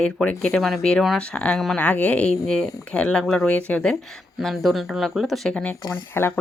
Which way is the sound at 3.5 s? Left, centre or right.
Centre.